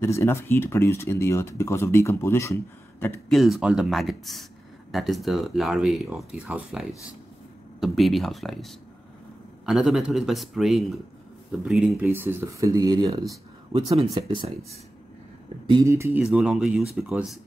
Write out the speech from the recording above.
There is enough heat produced in the earth because of decomposition that kills all the maggots, that is the larvae of these houseflies, the baby houseflies. Another method is by spraying the breeding places, the filthy areas, with some insecticides. DDT is no longer used because